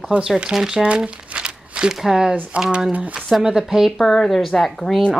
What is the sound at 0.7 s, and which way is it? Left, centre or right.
Crumpling, right.